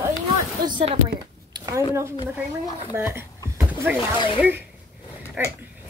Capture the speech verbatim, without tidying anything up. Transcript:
Oh, you know what? Let's set up right here. I don't even know if I'm in the frame right here, but we'll figure it out later. Alright.